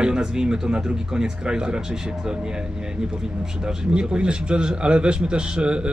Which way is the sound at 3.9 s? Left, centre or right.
Right.